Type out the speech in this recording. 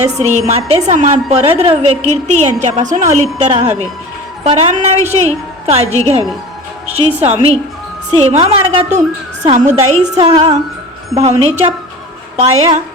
श्री माते समान परद्रव्य कीर्ती यांच्यापासून अलिप्त राहावे. परान्नाविषयी काळजी घ्यावी. श्री स्वामी सेवा मार्गातून सामुदायिक सहा भावनेच्या पाया.